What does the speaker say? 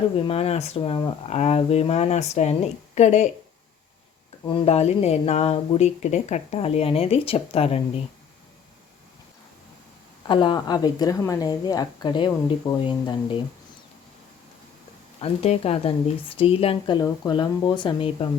విమానాశ్రయాన్ని ఇక్కడే ఉండాలి, నా గుడి ఇక్కడే కట్టాలి అనేది చెప్తారండి. అలా ఆ విగ్రహం అనేది అక్కడే ఉండిపోయిందండి. అంతేకాదండి, శ్రీలంకలో కొలంబో సమీపంలో.